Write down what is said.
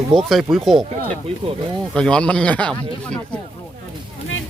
บกใส่ปุ๋ยโคก ใส่ปุ๋ยโคก โอ้ กะย้อนมันงาม